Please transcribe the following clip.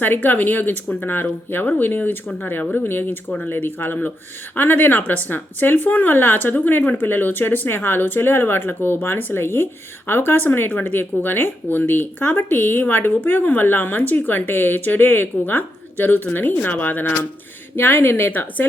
సరిగ్గా వినియోగించుకుంటున్నారు? ఎవరు వినియోగించుకుంటున్నారు? ఎవరు వినియోగించుకోవడం లేదు ఈ కాలంలో అన్నదే నా ప్రశ్న. సెల్ ఫోన్ వల్ల చదువుకునేటువంటి పిల్లలు చెడు స్నేహాలు, చెడు అలవాట్లకు బానిసలయ్యి అవకాశం అనేటువంటిది ఎక్కువగానే ఉంది. కాబట్టి వాటి ఉపయోగం వల్ల మంచి కంటే చెడే ఎక్కువగా జరుగుతుందని నా వాదన. న్యాయ నిర్ణేత. సెల్.